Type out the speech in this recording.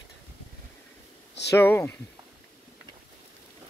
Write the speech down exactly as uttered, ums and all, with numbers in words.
So.